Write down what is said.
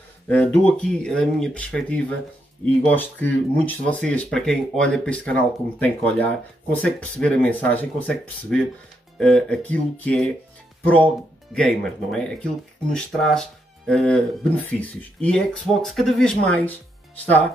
Dou aqui a minha perspectiva e gosto que muitos de vocês, para quem olha para este canal como tem que olhar, consegue perceber a mensagem, consegue perceber aquilo que é pro-gamer, não é? Aquilo que nos traz benefícios. E a Xbox cada vez mais está